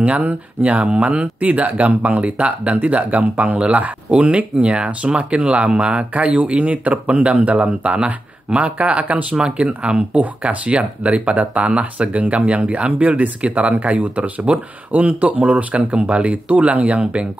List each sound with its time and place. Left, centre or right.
0.0 s speech: right